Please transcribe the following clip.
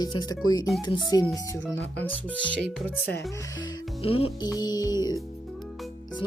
З такою інтенсивністю руна Ансус ще й про це. Ну і